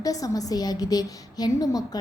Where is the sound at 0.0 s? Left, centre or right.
Left.